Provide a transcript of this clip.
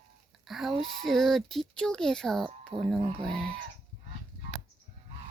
하우스 뒤쪽에서 보는 거예요.